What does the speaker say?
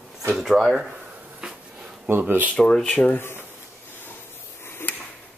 For the dryer, a little bit of storage here.